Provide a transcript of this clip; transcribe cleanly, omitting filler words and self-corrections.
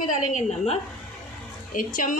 डालेंगे नमक 1 चम्मच।